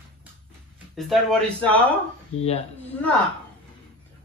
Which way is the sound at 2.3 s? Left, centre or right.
Left.